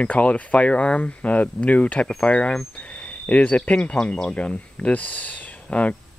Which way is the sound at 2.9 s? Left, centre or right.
Left.